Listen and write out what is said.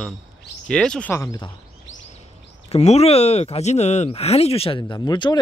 계속 수확합니다. 그 물을 가지는 많이 주셔야 됩니다.